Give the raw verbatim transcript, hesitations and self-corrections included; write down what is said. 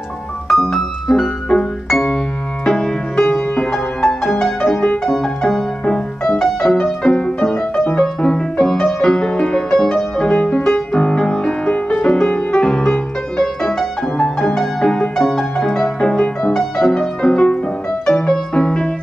(no speech)